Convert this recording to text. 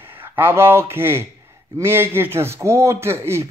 Aber okay, mir geht es gut. Ich